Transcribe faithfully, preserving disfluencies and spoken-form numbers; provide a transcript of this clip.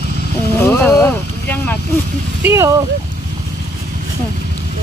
Ừ, răng mà cũng tiêu.